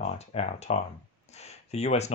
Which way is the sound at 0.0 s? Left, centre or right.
Left.